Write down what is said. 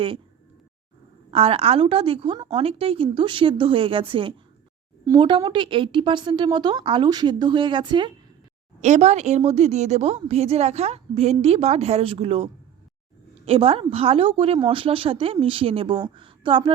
আর আলুটা দেখুন অনেকটাই কিন্তু সেদ্ধ হয়ে গেছে, মোটামুটি 80%-এর মতো আলু সেদ্ধ হয়ে গেছে। এবার এর মধ্যে দিয়ে দেব ভেজে রাখা ভেন্ডি বা ঢ্যাঁড়সগুলো। এবার ভালো করে মশলার সাথে মিশিয়ে নেব। তো আপনারা